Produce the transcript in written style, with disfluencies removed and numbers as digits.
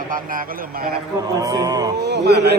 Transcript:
บางนาก็เริ่มมาแล้ว โอ้ มาหลาย